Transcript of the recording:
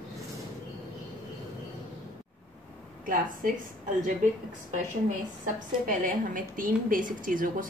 Class 6 algebraic expression में सबसे पहले हमें तीन बेसिक चीज़ों को।